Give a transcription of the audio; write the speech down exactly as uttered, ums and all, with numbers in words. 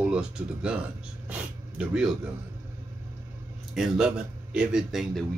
Us to the guns, the real guns, and loving everything that we.